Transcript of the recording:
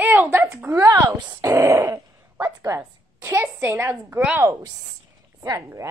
Ew, that's gross. What's gross? Kissing, that's gross. It's not gross.